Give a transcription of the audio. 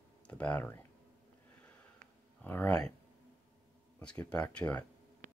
the battery. All right, let's get back to it.